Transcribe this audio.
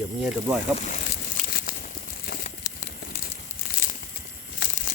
ยบเงียเรียบร้อยครับ